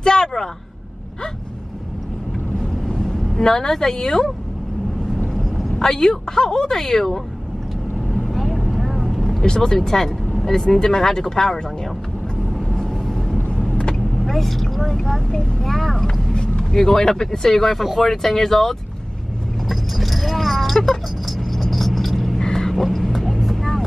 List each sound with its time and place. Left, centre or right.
0.0 s a sound: centre
2.6 s vehicle: centre
5.8 s speech: centre
8.1 s vehicle: centre
9.4 s speech: centre
13.0 s vehicle: centre
13.7 s vehicle: left
14.2 s speech: centre
19.7 s vehicle: centre
22.4 s a sound: centre
22.8 s vehicle: centre